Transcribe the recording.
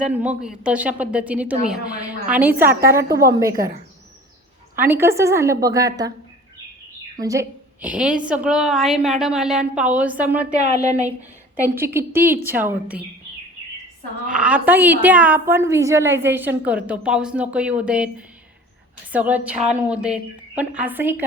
मग तशा पद्धतीने तुम्ही या. आणि सातारा टू बॉम्बे करा. आणि कसं झालं बघा आता, म्हणजे हे सगळं आहे, मॅडम आल्या आणि पावसामुळे त्या आल्या नाहीत, त्यांची किती इच्छा होती. आता इथे आपण व्हिज्युअलायझेशन करतो, पाऊस नको येऊ देत, सगळं छान होऊ देत, पण असंही.